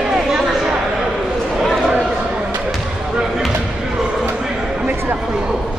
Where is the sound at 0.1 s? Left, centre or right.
Centre.